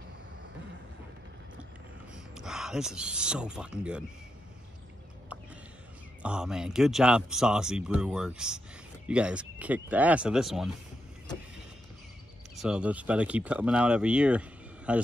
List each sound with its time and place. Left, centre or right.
2.3 s speech: centre
6.2 s speech: centre
12.5 s speech: centre